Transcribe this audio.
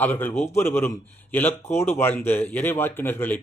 அவர்கள் ஒவ்வொருவரும் இலக்கோடு வாழ்ந்த இறைவாக்கினர்களைப்.